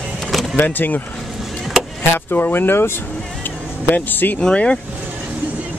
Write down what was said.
Venting half door windows, bench seat in rear.